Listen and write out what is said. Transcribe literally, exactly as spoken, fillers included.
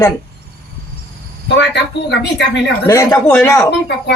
นั่น เพราะว่าจับคู่กับพี่จับให้แล้ว แล้วจับคู่ให้แล้ว มึงประกอบ